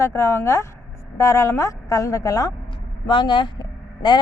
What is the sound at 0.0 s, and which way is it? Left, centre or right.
Speech, centre.